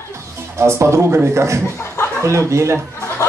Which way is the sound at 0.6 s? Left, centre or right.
Right.